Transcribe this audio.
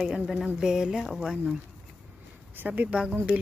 Ayan ba ng Bella o ano? Sabi bagong